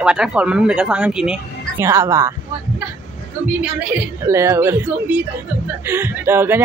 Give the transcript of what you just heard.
Waterfall manungdaga ꯆꯪꯉꯛꯈꯤꯅꯤ ꯉꯥꯕ꯫ Zombie ꯃꯌꯥꯝ ꯂꯩꯔꯦ꯫ ꯂꯩꯔꯝꯒꯅꯤ꯫ Zombie ꯇꯧ ꯇꯧ꯫ ꯇꯧꯔꯛꯀꯅꯤ꯫